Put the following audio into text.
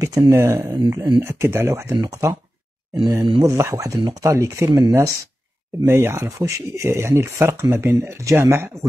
حبيت نأكد على واحد النقطة، نوضح واحد النقطة اللي كثير من الناس ما يعرفوش، يعني الفرق ما بين الجامع.